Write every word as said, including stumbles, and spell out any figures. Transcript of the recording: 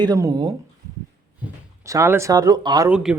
శరీరము చాలాసార్లు ఆరోగ్య.